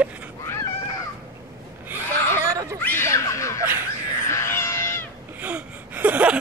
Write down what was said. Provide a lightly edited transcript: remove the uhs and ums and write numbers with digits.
It'll just be done here.